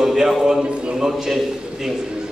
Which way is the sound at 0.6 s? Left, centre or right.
Right.